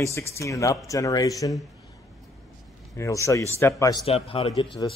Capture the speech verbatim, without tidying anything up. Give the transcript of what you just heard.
sixteen and up generation. And it'll show you step by step how to get to this.